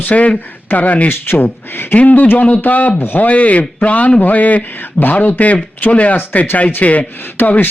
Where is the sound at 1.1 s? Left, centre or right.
Left.